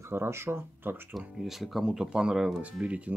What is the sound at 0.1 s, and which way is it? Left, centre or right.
Speech, right.